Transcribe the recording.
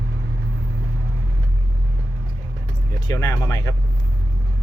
เดี๋ยวเที่ยวหน้ามาใหม่ครับ